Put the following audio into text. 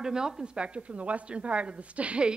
A milk inspector from the western part of the state.